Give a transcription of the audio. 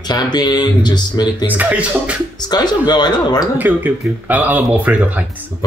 Camping, just many things. Sky jump? Sky jump? Yeah, why not? Why not? Okay. I'm afraid of heights.